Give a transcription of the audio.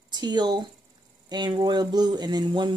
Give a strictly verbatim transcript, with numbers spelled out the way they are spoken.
teal, and royal blue, and then one